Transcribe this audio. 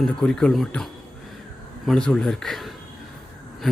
அந்த குறிக்கோள் மட்டும் மனசுள்ள இருக்குது.